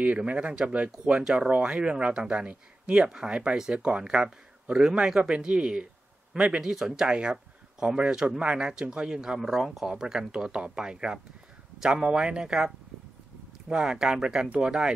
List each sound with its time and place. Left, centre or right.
0.2 s speech: right